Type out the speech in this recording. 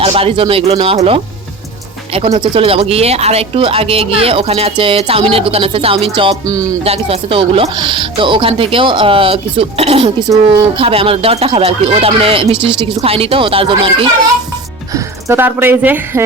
আর বাড়ির জন্য এগুলো নেওয়া হলো। এখন হচ্ছে চলে যাবো গিয়ে, আর একটু আগে গিয়ে ওখানে আছে চাউমিনের দোকান আছে, চাউমিন চপ যা কিছু আছে তো ওগুলো, তো ওখান থেকেও কিছু কিছু খাবে, আমার দেওয়ারটা খাবে আর কি। ও তার মানে মিষ্টি টিষ্টি কিছু খায়নি তো তার জন্য আর কি। তো তারপরে এই যে